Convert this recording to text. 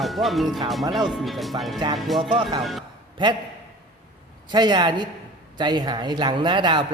ก็มีข่าวมาเล่าสู่กันฟังจากหัวข้อข่าวแพท ชญานิษฐ์ใจหายหลังน้าดาว